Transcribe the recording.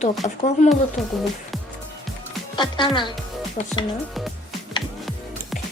А в кого молоток був? Пацана. Пацана?